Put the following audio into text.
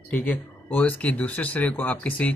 ठीक है, और इसके दूसरे सिरे को आप किसी